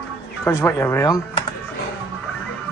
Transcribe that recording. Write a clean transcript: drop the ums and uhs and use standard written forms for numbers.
Because what you're wearing.